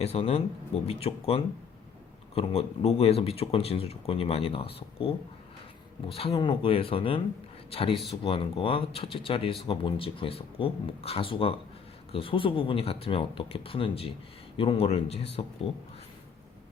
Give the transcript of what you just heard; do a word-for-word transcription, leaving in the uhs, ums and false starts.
뭐 밑조건 그런 거, 로그에서 밑조건 진수 조건이 많이 나왔었고, 뭐 상용 로그에서는 자릿수 구하는 거와 첫째 자릿수가 뭔지 구했었고, 뭐 가수가 그 소수 부분이 같으면 어떻게 푸는지 이런 거를 이제 했었고.